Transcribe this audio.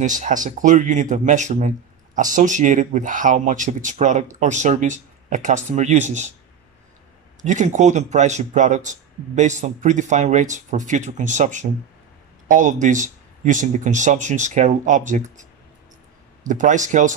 Has a clear unit of measurement associated with how much of its product or service a customer uses. You can quote and price your products based on predefined rates for future consumption, all of this using the consumption schedule object. The price scales.